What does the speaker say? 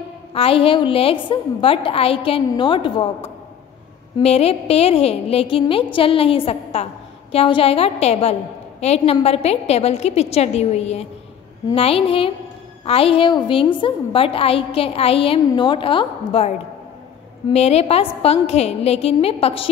I have legs but I can not walk. मेरे पैर है लेकिन मैं चल नहीं सकता। क्या हो जाएगा? टेबल। 8 नंबर पे टेबल की पिक्चर दी हुई है। 9 है I have wings but I am not a bird. मेरे पास पंख है लेकिन मैं पक्षी।